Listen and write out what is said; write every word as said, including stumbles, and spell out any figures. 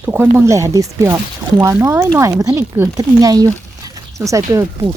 ทุกคนเบิ่ง radish เปรี้ยวหัวน้อยหน่อยบ่ทันได้เกิดทันได้ใหญ่อยู่ สงสัยไปปลูก